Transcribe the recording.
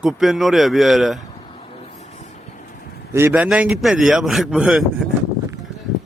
Kubbenin oraya bir yere. İyi, benden gitmedi ya, bırak böyle.